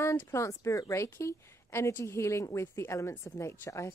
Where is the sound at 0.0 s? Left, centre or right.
Left.